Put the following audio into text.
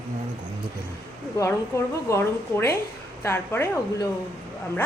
গন্ধ পেলাম। গরম করব, গরম করে তারপরে ওগুলো আমরা।